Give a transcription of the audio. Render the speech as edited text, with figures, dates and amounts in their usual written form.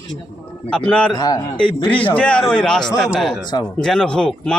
আপনার এই ব্রিজটা আর ওই রাস্তাটা যেন হোক।